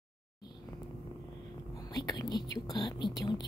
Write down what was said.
Oh my goodness, you got me, don't you?